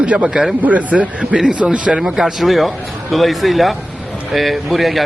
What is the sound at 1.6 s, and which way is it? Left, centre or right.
Speech, right.